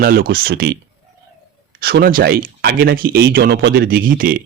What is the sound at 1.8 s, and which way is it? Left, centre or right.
Speech, right.